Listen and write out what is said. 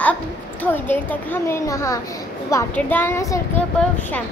अब थोड़ी देर तक हमें नहा वाटर डालना सर के ऊपर।